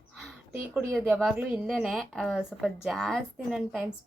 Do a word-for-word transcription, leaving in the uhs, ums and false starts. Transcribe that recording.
Tea ಕುಡಿಯೋದು ಯಾವಾಗಲೂ ಇಲ್ಲೇ. ಸ್ವಲ್ಪ ಜಾಸ್ತಿ ನನ್ನ ಟೈಮ್.